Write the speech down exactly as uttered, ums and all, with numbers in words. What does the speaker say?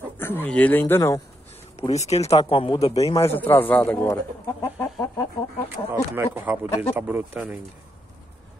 E ele ainda não. Por isso que ele tá com a muda bem mais atrasada agora. Olha como é que o rabo dele tá brotando ainda.